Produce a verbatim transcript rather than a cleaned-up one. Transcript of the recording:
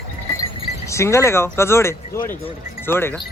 Single आहे का हो? का जोड आहे? जोडे जोडे. जोड आहे का?